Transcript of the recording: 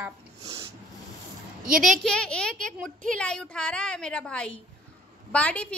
आप। ये देखिए एक एक मुट्ठी लाई उठा रहा है मेरा भाई। बॉडी।